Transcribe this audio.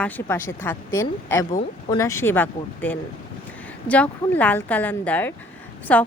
আশেপাশে থাকতেন এবং ওনার সেবা করতেন। যখন লাল কালান্দার।